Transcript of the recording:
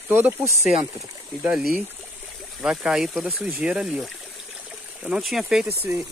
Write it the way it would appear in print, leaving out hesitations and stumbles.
Todo pro centro. E dali vai cair toda a sujeira ali, ó. Eu não tinha feito esse